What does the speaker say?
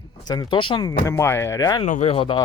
Це не то, що немає, реально вигода.